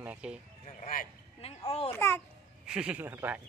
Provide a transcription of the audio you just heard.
ណាគេ នឹងរ៉ាច់ នឹងអូន រ៉ាច់។